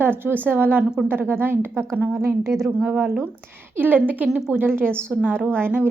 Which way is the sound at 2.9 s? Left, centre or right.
Centre.